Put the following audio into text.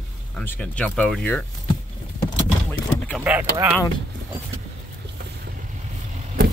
I'm just gonna jump out here. Wait for him to come back around.